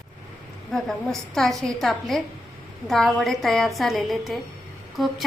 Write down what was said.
बघा, मस्त असे इथं आपले डाळवडे तयार झालेले ते खूप छान.